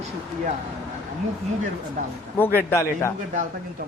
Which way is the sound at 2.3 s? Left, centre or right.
Centre.